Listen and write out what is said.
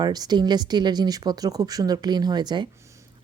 Stainless স্টিলের জিনিসপত্র খুব সুন্দর ক্লিন হয়ে যায়।